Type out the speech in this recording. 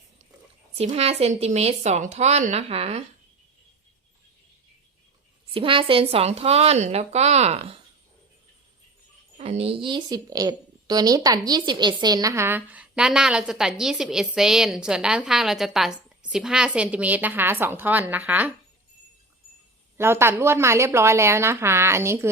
15 เซนติเมตร2ท่อนนะคะ15 เซน2ท่อนแล้วก็ อันนี้21ตัวนี้ตัด21เซนนะคะ ด้านหน้าเราจะตัด21เซนส่วนด้านข้างเราจะตัด15เซนติเมตรนะคะ2ท่อนนะคะ เราตัดลวดมาเรียบร้อยแล้วนะคะ อันนี้คือ